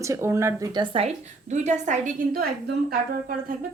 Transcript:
হচ্ছে ওড়নার দুইটা সাইড, দুইটা সাইডে কিন্তু একদম কাটওয়ার্ক করা থাকবে।